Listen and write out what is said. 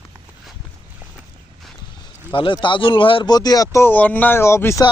তাহলে তাজুল ভাইয়ের প্রতি এত অন্যায় অবিচার।